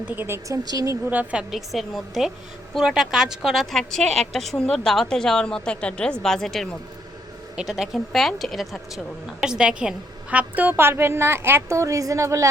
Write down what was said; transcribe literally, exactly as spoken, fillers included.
থেকে দেখছেন চিনি গুঁড়া ফ্যাব্রিক্সের মধ্যে পুরোটা কাজ করা থাকছে। একটা সুন্দর দাওয়াতে যাওয়ার মতো একটা ড্রেস বাজেটের মধ্যে। এটা দেখেন প্যান্ট, এটা থাকছে ওড়না। দেখেন, ভাবতেও পারবেন না এত রিজনেবল।